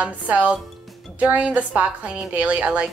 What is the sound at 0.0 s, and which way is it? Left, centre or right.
Speech, centre.